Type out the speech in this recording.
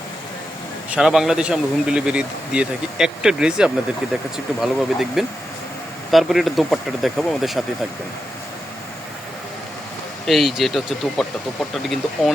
সারা বাংলাদেশে আমরা home delivery দিয়ে থাকি। একটা ড্রেসই আপনাদেরকে দেখাচ্ছি, একটু ভালোভাবে দেখবেন। তারপরে এটা দোপাট্টাটা দেখাবো, আমাদের সাথেই থাকবেন। এই যে এটা হচ্ছে দোপাট্টা, দোপাট্টাটা কিন্তু।